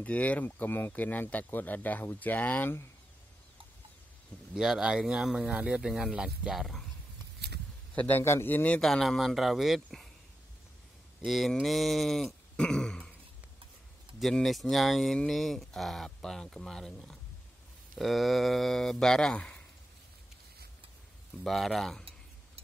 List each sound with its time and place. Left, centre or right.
0.0 s speech: centre
4.6 s speech: centre
7.9 s a man's voice: centre
8.2 s speech: left
8.8 s speech: centre
11.2 s speech: centre
14.2 s speech: centre
21.5 s speech: centre